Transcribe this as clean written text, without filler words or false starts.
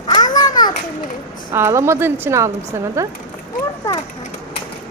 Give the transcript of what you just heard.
Ağlamadım hiç. Ağlamadığın için aldım sana da. Burada.